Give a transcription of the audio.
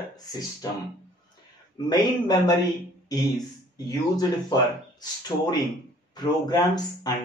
System. Main memory is used for storing programs and